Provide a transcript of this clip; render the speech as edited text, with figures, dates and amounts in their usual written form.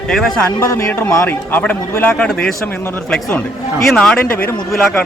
ഏകദേശം 50 മീറ്റർ മാറി അവിടെ മുതുപിലാക്കാട് ദേശം എന്നൊരു ഫ്ലെക്സ് ഉണ്ട്. ഈ നാടിന്റെ പേര് മുതുപിലാക്കാട്.